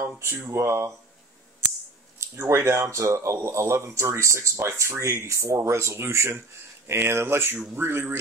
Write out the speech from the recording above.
You're way down to 1136 by 384 resolution, and unless you really, really